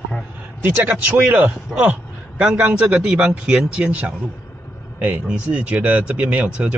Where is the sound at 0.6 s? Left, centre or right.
Right.